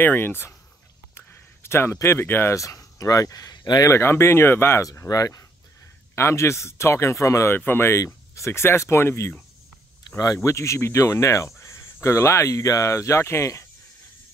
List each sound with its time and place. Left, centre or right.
0.0 s speech: left
1.1 s a sound: left
2.0 s speech: left
2.5 s speech: left
3.8 s speech: left
4.8 s speech: left
6.1 s speech: left
7.5 s speech: left
10.0 s speech: left